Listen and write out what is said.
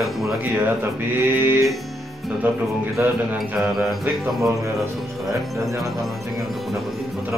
Ketemu lagi ya, tapi tetap dukung kita dengan cara klik tombol merah subscribe dan nyalakan loncengnya untuk mendapat info.